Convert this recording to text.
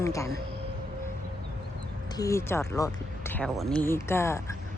กัน ที่จอดรถแถวนี้ก็